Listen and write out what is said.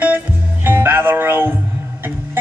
By the road.